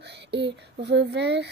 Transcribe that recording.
Et revinrent.